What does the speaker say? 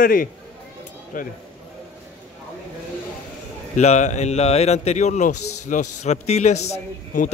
Ready. Ready. En la era anterior los reptiles mutaron.